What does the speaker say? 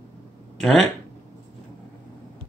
All right.